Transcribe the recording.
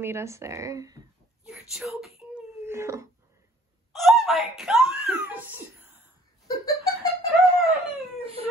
Meet us there. You're joking me. Oh my gosh! Guys!